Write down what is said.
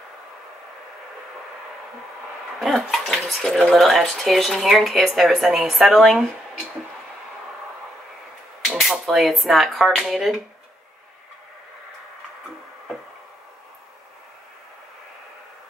Yeah, I'll just give it a little agitation here in case there was any settling. And hopefully it's not carbonated.